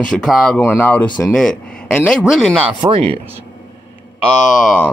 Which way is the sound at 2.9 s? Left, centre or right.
Right.